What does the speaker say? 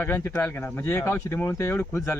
सगळ्यांची ट्रायल घेणार, म्हणजे एक औषधी म्हणून ते एवढे खुश झाले.